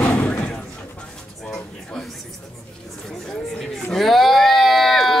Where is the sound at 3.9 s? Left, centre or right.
Centre.